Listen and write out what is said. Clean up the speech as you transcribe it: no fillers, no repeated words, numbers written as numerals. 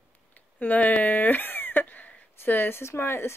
Hello. So this is